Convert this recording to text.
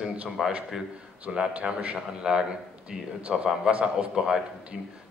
Sind zum Beispiel solarthermische Anlagen, die zur Warmwasseraufbereitung dienen.